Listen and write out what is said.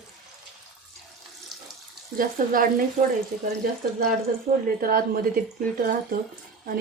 जास्त जाड नाही सोडायचे, कारण जास्त जाड जर सोडले तर आतमध्ये ते पीठ राहतं आणि.